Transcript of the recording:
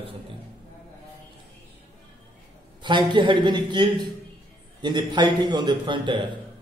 Frankie had been killed in the fighting on the frontier.